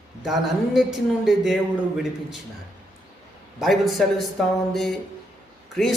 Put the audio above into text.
దానన్నిటి నుండి దేవుడు విడిపించినాడు. బైబిల్ సెలవిస్తూ ఉంది, క్రీస్తు.